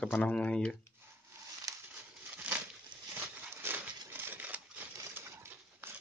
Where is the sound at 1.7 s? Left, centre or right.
Right.